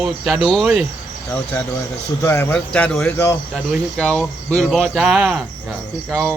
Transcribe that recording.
จาโดย เจ้าจาโดยก็สุดท้ายมาจาโดยเก่า จาโดยคือเก่าบืนบ่จ้าก็คือเก่า